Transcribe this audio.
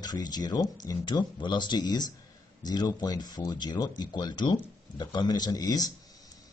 30 into velocity is 0.40 equal to the combination is.